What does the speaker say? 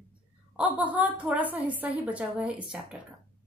और बहुत थोड़ा सा हिस्सा ही बचा हुआ है इस चैप्टर का।